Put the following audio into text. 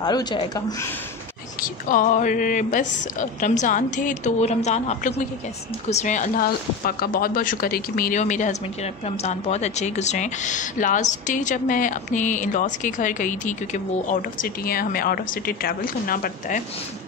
हो जाएगा। और बस रमज़ान थे तो रमज़ान आप लोग में क्या कैसे गुजरे हैं? अल्लाह पाक का बहुत बहुत शुक्र है कि मेरे और मेरे हस्बैंड के रमज़ान बहुत अच्छे गुजरे हैं। लास्ट डे जब मैं अपने इन लॉज़ के घर गई थी, क्योंकि वो out of city हैं, हमें out of city travel करना पड़ता है।